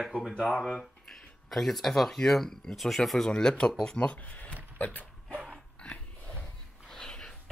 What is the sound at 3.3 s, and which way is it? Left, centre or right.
Speech, centre.